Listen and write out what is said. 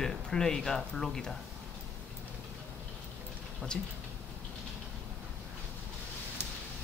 Play가 블록이다. 뭐지?